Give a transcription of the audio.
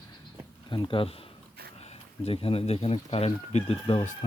এখানকার যেখানে যেখানে কারেন্ট বিদ্যুৎ ব্যবস্থা।